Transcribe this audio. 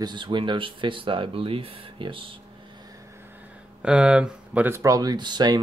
This is Windows Vista, I believe. Yes. But it's probably the same.